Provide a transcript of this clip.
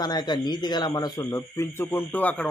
తన యొక్క నీతిగల మనసు నొప్పించుకుంటూ అక్కడ.